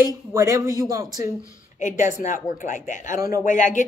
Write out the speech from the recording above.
whatever you want to. It does not work like that. I don't know where y'all get.